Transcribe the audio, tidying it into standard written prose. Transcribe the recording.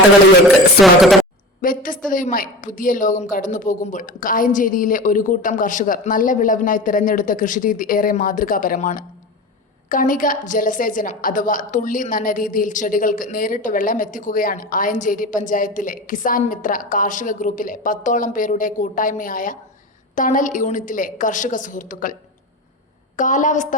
വാർത്തകളിലേക്ക് സ്വാഗതം. വ്യത്യസ്തതയുമായി പുതിയ ലോകം കടന്നുപോകുമ്പോൾ ആയഞ്ചേരിയിലെ ഒരു കൂട്ടം കർഷകർ നല്ല വിളവിനായി തിരഞ്ഞെടുത്ത കൃഷിരീതി ഏറെ മാതൃകാപരമാണ്. കണിക ജലസേചനം അഥവാ തുള്ളി നന രീതിയിൽ ചെടികൾക്ക് നേരിട്ട് വെള്ളമെത്തിക്കുകയാണ് ആയഞ്ചേരി പഞ്ചായത്തിലെ കിസാൻ മിത്ര കാർഷിക ഗ്രൂപ്പിലെ 10ഓളം പേരുടെ കൂട്ടായ്മയായ തണൽ യൂണിറ്റിലെ കർഷക സുഹൃത്തുക്കൾ. കാലാവസ്ഥ.